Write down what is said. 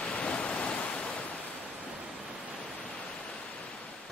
(no speech)